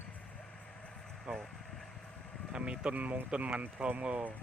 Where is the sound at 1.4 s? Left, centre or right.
Centre.